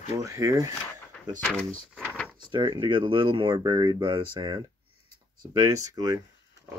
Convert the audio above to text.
Well, here, this one's starting to get a little more buried by the sand. So basically, all